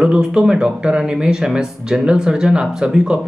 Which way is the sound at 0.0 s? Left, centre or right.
Centre.